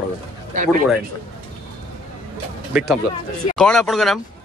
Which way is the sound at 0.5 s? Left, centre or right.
Right.